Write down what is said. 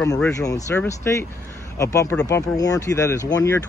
From original and service date, a bumper-to-bumper warranty that is 1 year,